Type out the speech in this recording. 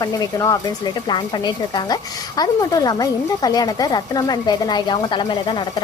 பண்ணி வைக்கணும் அப்படின்னு சொல்லிட்டு பிளான் பண்ணிட்டு இருக்காங்க. அது மட்டும் இல்லாமல் இந்த கல்யாணத்தை ரத்னம் அண்ட் வேதநாயகி அவங்க தலைமையில தான் நடத்துறாங்க.